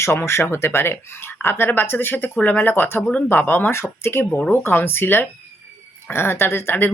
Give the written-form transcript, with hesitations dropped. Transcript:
সমস্যা হতে পারে। আপনারা বাচ্চাদের সাথে খোলামেলা কথা বলুন। বাবা মা সবথেকে বড় কাউন্সিলর। তাদের তাদের।